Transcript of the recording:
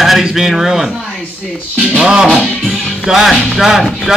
Daddy's being ruined. Oh, die, die, die.